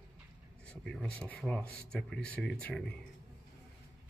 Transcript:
This will be Russell Frost, Deputy City Attorney.